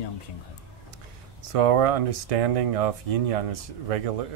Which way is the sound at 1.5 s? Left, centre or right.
Right.